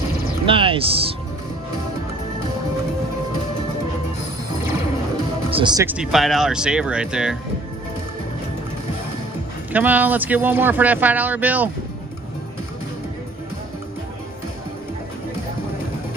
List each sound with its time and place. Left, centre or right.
0.5 s speech: centre
5.5 s speech: centre
9.7 s speech: centre